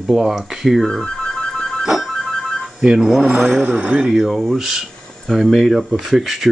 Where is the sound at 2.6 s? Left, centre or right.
Centre.